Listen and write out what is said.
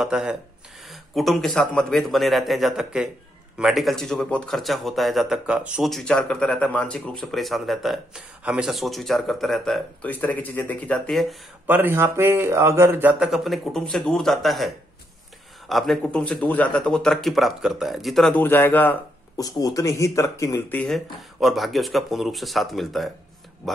आता है। कुटुंब के साथ मतभेद बने रहते हैं जातक के। मेडिकल चीजों पे बहुत खर्चा होता है जातक का। सोच विचार करता रहता है, मानसिक रूप से परेशान रहता है, हमेशा सोच विचार करता रहता है। तो इस तरह की चीजें देखी जाती है। पर यहाँ पे अगर जातक अपने कुटुंब से दूर जाता है, अपने कुटुंब से दूर जाता है तो वो तरक्की प्राप्त करता है। जितना दूर जाएगा उसको उतनी ही तरक्की मिलती है और भाग्य उसका पूर्ण रूप से साथ मिलता है।